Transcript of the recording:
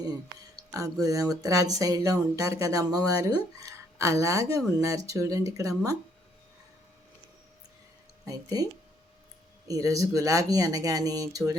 ఉత్తరాది సైడ్లో ఉంటారు కదా అమ్మవారు, అలాగా ఉన్నారు చూడండి ఇక్కడ అమ్మ. అయితే ఈరోజు గులాబీ అనగానే చూడండి.